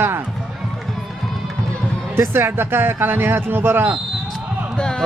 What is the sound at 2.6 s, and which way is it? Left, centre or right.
A man's voice, right.